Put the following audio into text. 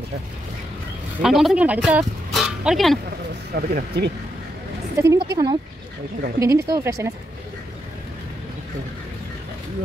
खानु पाउँछ के खानु दुख्छ। अरू के खानु? अब के सिमी। सिमी कति खानु? भेन्डी पनि त्यस्तो फ्रेस छैन।